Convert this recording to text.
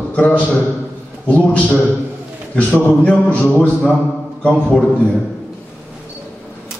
Краше, лучше, и чтобы в нем жилось нам комфортнее.